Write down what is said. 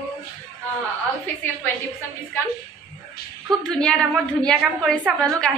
All facial 20% discount. খুব ধুনীয়া দামত ধুনীয়া কাম কৰিছে আপোনালোক।